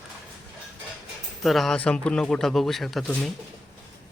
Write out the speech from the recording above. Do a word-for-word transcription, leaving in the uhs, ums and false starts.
तर हा संपूर्ण गोठा बघू शकता तुम्ही.